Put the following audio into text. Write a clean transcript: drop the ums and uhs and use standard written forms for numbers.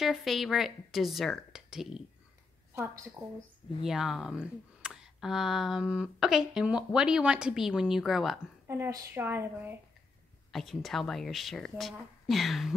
Your favorite dessert to eat? Popsicles. Yum. Okay, and what do you want to be when you grow up? An astronomer. I can tell by your shirt. Yeah.